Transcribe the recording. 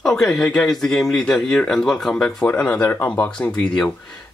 Okay, hey guys, the Game Leader here and welcome back for another unboxing video.